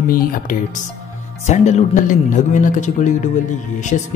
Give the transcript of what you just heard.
Updates. ಸ್ಯಾಂಡಲ್ವುಡ್ನಲ್ಲಿ ನಗುವಿನ ಕಚಗುಳಿ ಇಡುವಲ್ಲಿ ಯಶಸ್ವಿ.